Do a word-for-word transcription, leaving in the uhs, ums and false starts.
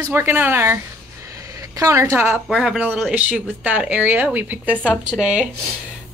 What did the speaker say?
Just working on our countertop. We're having a little issue with that area. We picked this up today.